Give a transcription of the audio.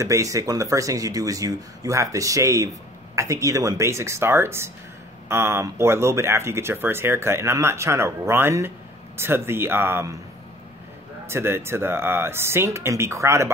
Basic, one of the first things you do is you have to shave, I think either when basic starts or a little bit after you get your first haircut. And I'm not trying to run to the sink and be crowded by